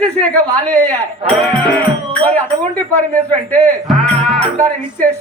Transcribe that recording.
శాఖ వాళ్ళు వేయాలి. మరి అటువంటి పరమేశ్వరు అంటే సంతానం ఇచ్చే.